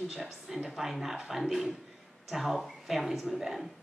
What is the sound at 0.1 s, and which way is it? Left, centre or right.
A woman's voice, centre.